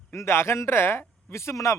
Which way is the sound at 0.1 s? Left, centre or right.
Left.